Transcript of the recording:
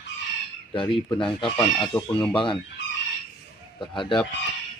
dari penangkapan atau pengembangan terhadap.